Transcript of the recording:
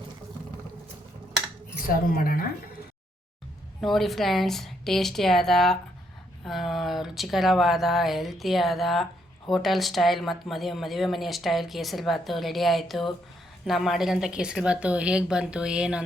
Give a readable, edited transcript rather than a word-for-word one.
Serve ಮಾಡೋಣ. ನೋಡಿ friends, ಟೇಸ್ಟಿಯಾದ, ರುಚಿಕರವಾದ, ಹೆಲ್ತಿಯಾದ ಹೋಟೆಲ್ ಸ್ಟೈಲ್ ಮತ್ತು ಮದುವೆ ಮನೆಯ ಸ್ಟೈಲ್ ಕೇಸರಿ ಬಾತು ರೆಡಿ ಆಯಿತು. ನಾ ಮಾಡಿರೋಂಥ ಕೇಸರಿ ಬಾತು ಹೇಗೆ ಬಂತು, ಏನು.